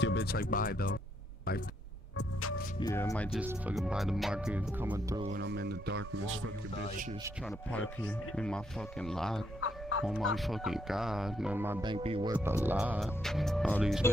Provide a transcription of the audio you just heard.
Your bitch like bye though. Like, yeah, I might just fucking buy the market coming through and I'm in the darkness. Fuck your bitches trying to park it in my fucking lot. Oh my fucking god, man, my bank be worth a lot. All these.